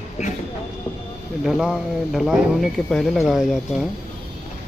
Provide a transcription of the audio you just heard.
ढलाई होने के पहले लगाया जाता है।